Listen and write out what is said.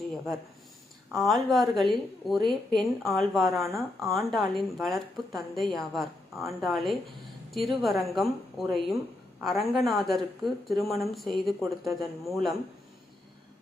தோன்றியவர். ஆழ்வார்களில் ஒரே பெண் ஆழ்வாரான ஆண்டாளின் வளர்ப்புத் தந்தையாவார். ஆண்டாளை திருவரங்கம் உறையும் அரங்கநாதருக்கு திருமணம் செய்து கொடுத்ததன் மூலம்.